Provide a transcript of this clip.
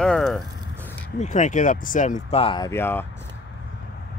Let me crank it up to 75, y'all.